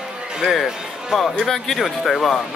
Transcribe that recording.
で、まあ、エヴァンゲリオン自体は。